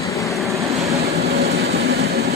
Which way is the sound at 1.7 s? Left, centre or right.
Right.